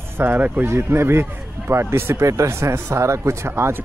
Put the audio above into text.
सारा कुछ जितने भी पार्टिसिपेटर्स हैं सारा कुछ आ चुका।